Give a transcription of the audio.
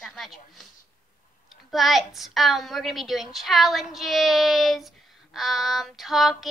That much. But we're going to be doing challenges, talking.